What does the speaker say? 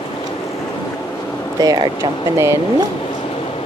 They are jumping in.